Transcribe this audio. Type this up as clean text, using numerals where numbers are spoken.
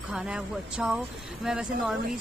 खाना है वो अच्छा हो। मैं वैसे नॉर्मली।